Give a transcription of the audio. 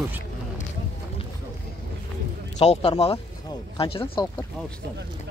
Саулықтар ма, аға? Қаншадан саулықтар? 60-тан.